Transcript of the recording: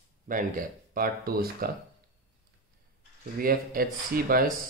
Band gap part 2 इसका। So we have hc by